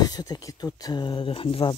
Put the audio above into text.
Все-таки тут два.